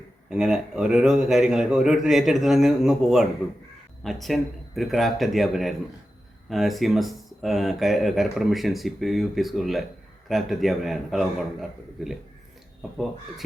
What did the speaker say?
അങ്ങനെ ഓരോരോ കാര്യങ്ങളൊക്കെ ഓരോരുത്തർ ഏറ്റെടുത്ത് അങ്ങ് പോവുകയാണ് ഇപ്പോഴും. അച്ഛൻ ഒരു craft അധ്യാപകനായിരുന്നു. CMS Karappuram mission UP സ്കൂളിലെ ക്രാഫ്റ്റ് അധ്യാപകനായിരുന്നു, കളവങ്കോണം ഇതിൽ. അപ്പോൾ.